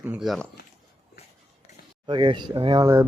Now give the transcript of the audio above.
നമുക്ക് കാണാം. ഓക്കെ, അങ്ങനെ ഞങ്ങൾ.